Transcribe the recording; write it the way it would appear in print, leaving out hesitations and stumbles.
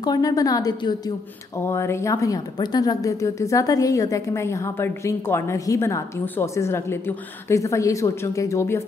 Corner बना देती होती हूँ और या फिर यहाँ पे बर्तन रख देती होती हूँ। ज़्यादातर यही होता है कि मैं यहाँ पर ड्रिंक कॉर्नर ही बनाती हूँ, सॉसेज रख लेती हूँ। तो इस दफ़ा यही सोच रही हूँ कि जो भी।